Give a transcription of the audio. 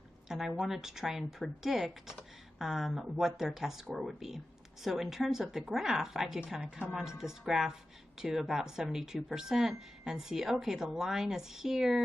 And I wanted to try and predict what their test score would be. So in terms of the graph, I could kind of come onto this graph to about 72% and see, okay, the line is here.